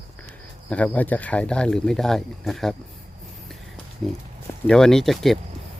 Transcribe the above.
นะครับ ว่าจะขายได้หรือไม่ได้นะครับ นี่เดี๋ยววันนี้จะเก็บ